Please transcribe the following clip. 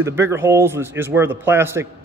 The bigger holes is where the plastic